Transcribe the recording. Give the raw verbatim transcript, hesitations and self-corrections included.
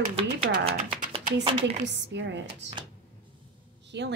Libra. Please and thank you, Spirit. Healing.